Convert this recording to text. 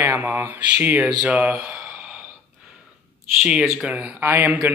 Grandma, I am gonna.